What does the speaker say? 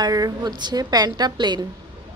আর হচ্ছে প্যান্টটা প্লেন।